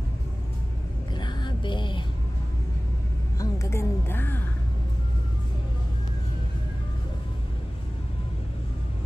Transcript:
Grabe. Ang gaganda.